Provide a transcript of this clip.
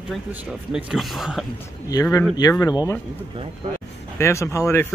Drink this stuff. It makes you go blind. You ever been to Walmart? They have some holiday fruit.